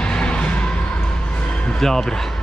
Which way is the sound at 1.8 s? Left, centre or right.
Centre.